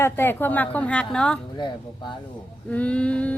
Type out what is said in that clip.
แล้วแต่ความมักความฮักเนาะ ดูแลบ่ป้าลูก อื